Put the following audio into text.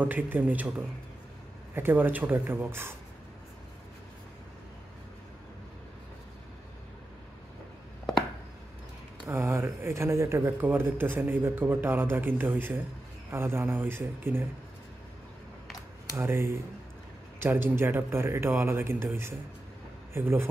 ঠিক তেমনি ছোট, একেবারে ছোট একটা বক্স। আর এখানে যে একটা ব্যাক কভার দেখতেছেন, এই ব্যাক কভারটা আলাদা কিনতে হয়েছে, আলাদা আনা হয়েছে কিনে। আর এই চার্জিং যে অ্যাডাপ্টার, এটাও আলাদা কিনতে হয়েছে। এগুলো।